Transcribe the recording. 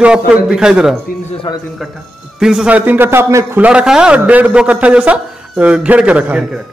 जो आपको दिखाई दे रहा है 3 से 3.5 कट्ठा, 3 से 3.5 कट्ठा आपने खुला रखा है और 1.5-2 कट्ठा जैसा घेर के रखा है।